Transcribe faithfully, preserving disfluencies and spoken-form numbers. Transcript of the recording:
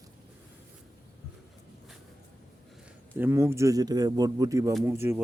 এই মুগজই, যেটাকে বটবটি বা মুগজই।